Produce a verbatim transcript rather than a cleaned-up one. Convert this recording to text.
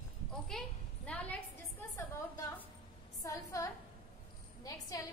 Okay, now let's discuss about the sulfur. Next element.